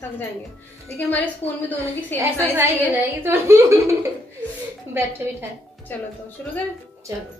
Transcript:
थक जाएंगे। देखिए हमारे स्पून भी दोनों की सेम साइज हो जाएगी थोड़ी। बैठे बिठाए। चलो तो शुरू करें। चलो।